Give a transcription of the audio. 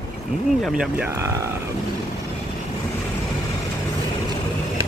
Yum, yum, yum.